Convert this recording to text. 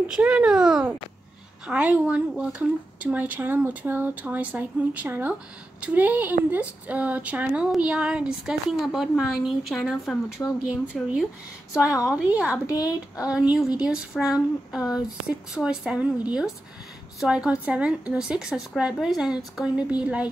Channel. Hi everyone, welcome to my channel, Muthuvel Toys Like Me channel. Today in this channel we are discussing about my new channel from Muthuvel Games Review. So I already update new videos from 6 or 7 videos. So I got 6 subscribers, and it's going to be like